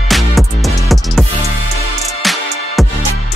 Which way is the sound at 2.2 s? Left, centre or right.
Centre.